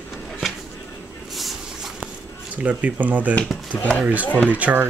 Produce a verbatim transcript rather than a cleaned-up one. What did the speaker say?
To let people know that the battery is fully charged.